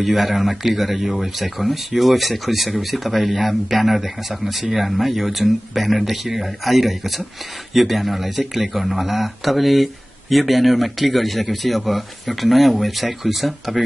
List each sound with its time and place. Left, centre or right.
0.0 s speech: centre